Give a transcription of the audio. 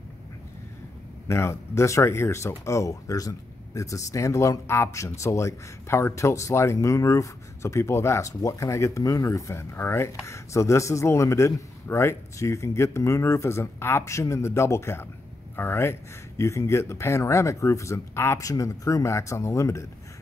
Now this right here, so it's a standalone option. So like power tilt sliding moonroof. So people have asked, what can I get the moonroof in? All right. So this is the limited, right? So you can get the moonroof as an option in the double cab. All right. You can get the panoramic roof as an option in the CrewMax on the limited.